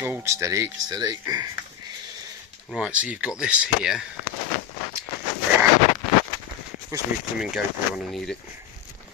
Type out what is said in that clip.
Oh, steady, steady. Right, so you've got this here. Where's my blooming GoPro when I need it?